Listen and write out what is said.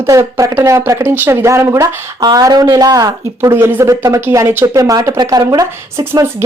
ప్రకటించిన విధానం కూడా 6వ నెల ఇప్పుడు ఎలిజబెత్తమ్మకి అని చెప్పే మాట ప్రకారం కూడా 6 months.